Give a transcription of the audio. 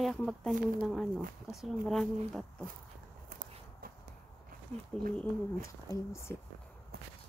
Kaya ako magtanim ng ano, kaso lang maraming bato. Ay, piliin lang, saka ayusin.